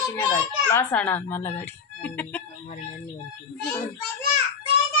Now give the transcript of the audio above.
ಕಿನ್ನ ಗಾಡಿ ಲಾಸ್ ಅಣ್ಣ ಮಲ್ಲ ಗಾಡಿ.